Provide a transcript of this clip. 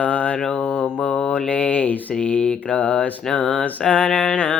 કરો બોલે શ્રી કૃષ્ણ શરણ.